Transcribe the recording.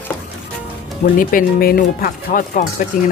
วันนี้เป็นเมนูผักทอดกรอบก็จริง